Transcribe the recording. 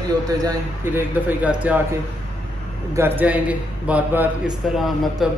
होते जाएं, फिर एक दफ़े घर जाके घर जाएंगे। बार बार इस तरह मतलब।